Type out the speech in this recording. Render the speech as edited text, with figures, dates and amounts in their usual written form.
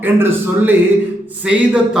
என்று சொல்லி செய்த.